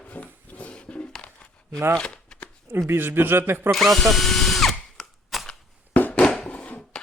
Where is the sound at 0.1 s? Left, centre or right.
Left.